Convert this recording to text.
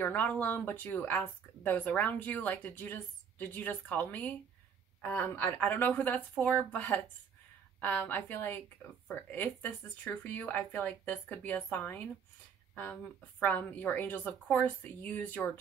You're not alone, but you ask those around you, like, did you just call me? I don't know who that's for, but I feel like if this is true for you, I feel like this could be a sign from your angels. Of course, use your